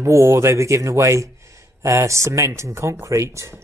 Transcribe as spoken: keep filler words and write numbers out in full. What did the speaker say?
War, they were giving away uh, cement and concrete.